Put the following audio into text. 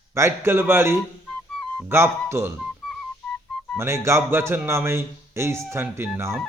পাইটকেল বাড়ি গাবতল, মানে গাব গাছের নামেই এই স্থানটির নাম।